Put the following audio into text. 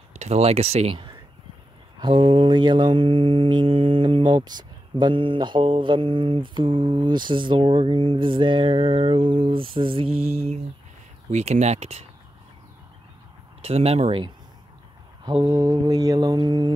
To the legacy. We connect to the memory.